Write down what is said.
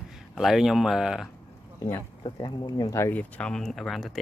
ឥឡូវខ្ញុំប្រញាប់ទៅផ្ទះមុនខ្ញុំត្រូវរៀបចំអីវ៉ាន់ទៅផ្ទះ។